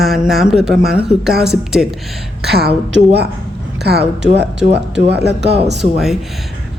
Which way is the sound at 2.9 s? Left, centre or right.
Right.